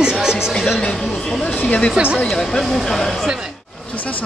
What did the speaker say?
C'est ce qui donne le goût au fromage. S'il n'y avait pas ça, il n'y aurait pas de bon fromage. C'est vrai. Tout ça, c'est